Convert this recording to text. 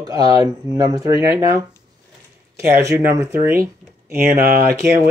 Number 3 right now. Kaiju number 3. And I can't